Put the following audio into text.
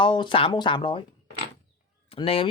เอา3องค์300ใน